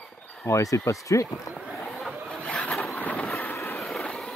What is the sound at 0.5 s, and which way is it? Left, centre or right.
Speech, left.